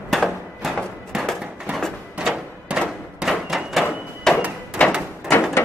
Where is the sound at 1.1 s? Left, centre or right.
Centre.